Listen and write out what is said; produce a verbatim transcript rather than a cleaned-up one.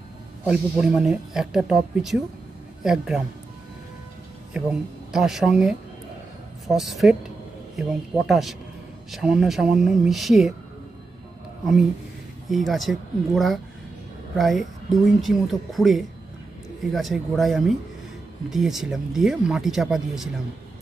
অল্প পরিমাণে, একটা টব পিছু এক গ্রাম, এবং তার সঙ্গে ফসফেট এবং পটাশ সামান্য সামান্য মিশিয়ে আমি এই গাছের গোড়া প্রায় দু ইঞ্চি মতো খুঁড়ে এই গাছের গোড়ায় আমি দিয়েছিলাম, দিয়ে মাটি চাপা দিয়েছিলাম।